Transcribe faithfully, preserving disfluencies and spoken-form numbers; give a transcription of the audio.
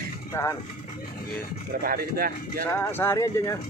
Tahan. Berapa hari sudah? Se- Sehari aja nya.